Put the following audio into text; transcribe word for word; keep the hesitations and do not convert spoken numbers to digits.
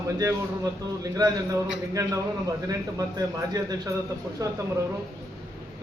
ಮಂಜೇಗೌಡರು ಮತ್ತು ಲಿಂಗರಾಜಣ್ಣವರು, ಲಿಂಗಣ್ಣವರು, ನಮ್ಮ ಹದಿನೆಂಟು ಮತ್ತು ಮಾಜಿ ಅಧ್ಯಕ್ಷರಾದಂಥ ಪುರುಷೋತ್ತಮರವರು.